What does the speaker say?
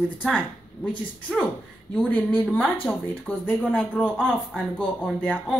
With time, which is true. You wouldn't need much of it because they're gonna grow off and go on their own.